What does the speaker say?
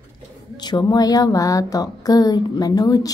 Tshuav muaj ib ob vav tom kawg mas hnub.